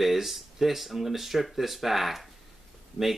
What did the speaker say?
Is this, I'm going to strip this back, make